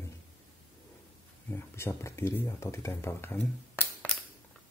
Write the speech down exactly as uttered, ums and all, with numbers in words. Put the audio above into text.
Ya, bisa berdiri atau ditempelkan.